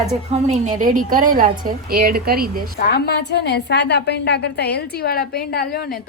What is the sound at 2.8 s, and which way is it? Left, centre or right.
A woman's voice, left.